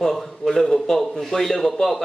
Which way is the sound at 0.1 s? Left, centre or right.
Centre.